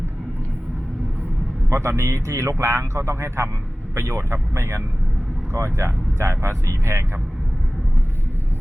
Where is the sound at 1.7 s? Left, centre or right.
Right.